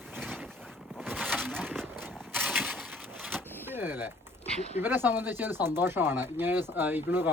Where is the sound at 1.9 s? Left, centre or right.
Right.